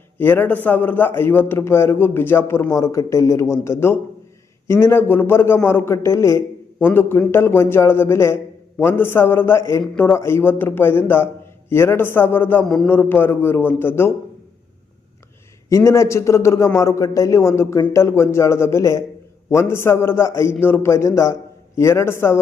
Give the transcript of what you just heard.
2050 ರೂಪಾಯಿವರೆಗೂ ಬಿಜಾಪುರ ಮಾರುಕಟ್ಟೆಯಲ್ಲಿರುವಂಥದ್ದು. ಇಂದಿನ ಗುಲ್ಬರ್ಗ ಮಾರುಕಟ್ಟೆಯಲ್ಲಿ ಒಂದು ಕ್ವಿಂಟಲ್ ಗೊಂಜಾಳದ ಬೆಲೆ 1850 ರೂಪಾಯಿದಿಂದ 2300 ರೂಪಾಯಿವರೆಗೂ ಇರುವಂಥದ್ದು. ಇಂದಿನ ಚಿತ್ರದುರ್ಗ ಮಾರುಕಟ್ಟೆಯಲ್ಲಿ ಒಂದು ಕ್ವಿಂಟಲ್ ಗೊಂಜಾಳದ ಬೆಲೆ 1500 ರೂಪಾಯಿದಿಂದ ಎರಡು ಸಾವಿರ.